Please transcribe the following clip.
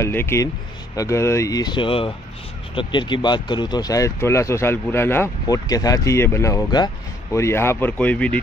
लेकिन अगर इस स्ट्रक्चर की बात करूँ तो शायद 1600 साल पुराना फोर्ट के साथ ही ये बना होगा। और यहाँ पर कोई भी।